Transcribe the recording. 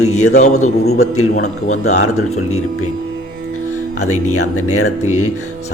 ஏதாவது ஒரு ரூபத்தில் உனக்கு வந்து ஆறுதல் சொல்லியிருப்பேன். அதை நீ அந்த நேரத்தில்